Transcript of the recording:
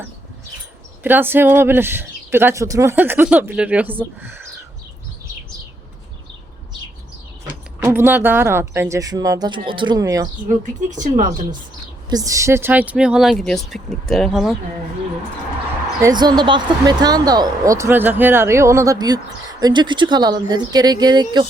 Biraz şey olabilir. Birkaç oturmada kırılabilir yoksa. Ama bunlar daha rahat bence. Şunlarda çok oturulmuyor. Siz bunu piknik için mi aldınız? Biz işte çay içmeye falan gidiyoruz pikniklere falan. İyi. En sonunda baktık Metehan da oturacak yer arıyor. Ona da büyük, önce küçük alalım dedik. Gerek yok.